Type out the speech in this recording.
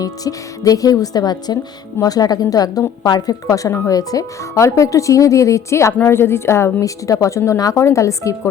নিচ্ছি। দেখেই বুঝতে পারছেন মশলাটা কিন্তু একদম পারফেক্ট কষানো হয়েছে। অল্প একটু চিনি দিয়ে দিচ্ছি। আপনারা যদি মিষ্টিটা পছন্দ না করেন তাহলে স্কিপ।